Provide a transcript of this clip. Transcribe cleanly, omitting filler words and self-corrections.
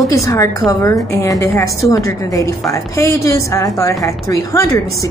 Book is hardcover and it has 285 pages. I thought it had 360.